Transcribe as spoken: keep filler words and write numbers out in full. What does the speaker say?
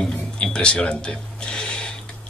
Impresionante.